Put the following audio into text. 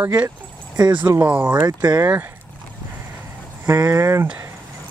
Target is the law right there. And